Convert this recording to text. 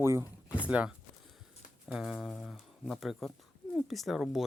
Після, наприклад, ну, після роботи.